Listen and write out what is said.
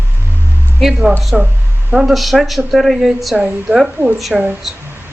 І два, все. Надо ще 4 яйця, і да, получается?